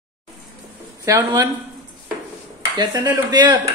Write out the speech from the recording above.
7-1. Chaitanya, look there.